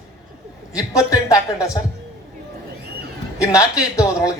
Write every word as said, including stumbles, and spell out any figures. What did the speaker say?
ಇಪ್ಪತ್ತೆಂಟು ಹಾಕೊಂಡ ಸರ್, ಇನ್ ನಾಲ್ಕೇ ಇದ್ದವು ಅದ್ರೊಳಗೆ.